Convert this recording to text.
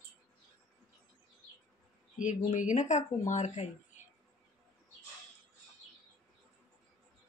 ये घूमेगी ना काकू, मार खाएगी।